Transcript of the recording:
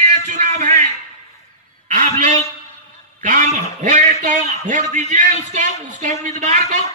ये चुनाव है। आप लोग काम होए तो वोट दीजिए उसको उम्मीदवार को।